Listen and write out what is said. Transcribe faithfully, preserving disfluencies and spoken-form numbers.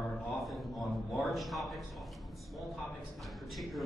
Often on large topics, often on small topics. I particularly